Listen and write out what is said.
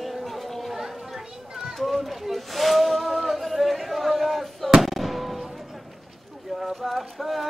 Con de corazón, ya baja.